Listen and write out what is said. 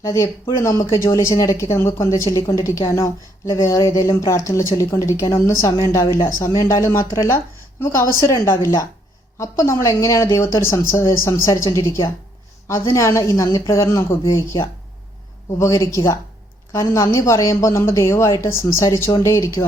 അല്ലാതെ എപ്പോഴും നമുക്ക് ജോലി ചെയ്യുന്ന ഇടയ്ക്കൊക്കെ നമുക്ക് കൊന്ത ചൊല്ലിക്കൊണ്ടിരിക്കാനോ അല്ല വേറെ ഏതെങ്കിലും പ്രാർത്ഥനകൾ ചൊല്ലിക്കൊണ്ടിരിക്കാനോ ഒന്നും സമയം ഉണ്ടാവില്ല. സമയം ഉണ്ടാവില്ല മാത്രമല്ല, നമുക്ക് അവസരം ഉണ്ടാവില്ല. അപ്പോൾ നമ്മൾ എങ്ങനെയാണ് ദൈവത്തോട് സംസാരിച്ചുകൊണ്ടിരിക്കുക? അതിനാണ് ഈ നന്ദി പ്രകരണം നമുക്ക് ഉപകരിക്കുക. കാരണം നന്ദി പറയുമ്പോൾ നമ്മൾ ദൈവമായിട്ട് സംസാരിച്ചുകൊണ്ടേയിരിക്കുക.